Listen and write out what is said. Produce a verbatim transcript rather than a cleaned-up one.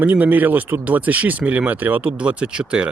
Мені намірялось тут двадцять шість міліметрів, а тут двадцять чотири.